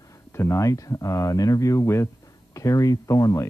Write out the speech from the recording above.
Tonight, an interview with Kerry Thornley.